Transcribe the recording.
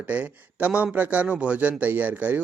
માટે તમામ પ્રકારનું ભોજન તૈયાર કર્યું.